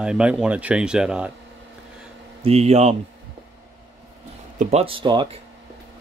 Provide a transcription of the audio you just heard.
I might want to change that out. The buttstock.